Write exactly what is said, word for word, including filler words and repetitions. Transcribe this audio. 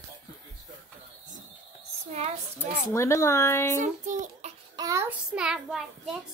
Smells good. It's lemon lime. Something else smells like this.